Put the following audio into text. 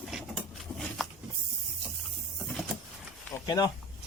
Okay no.